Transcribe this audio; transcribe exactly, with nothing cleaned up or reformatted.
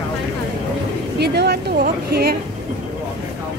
You don't want to walk here?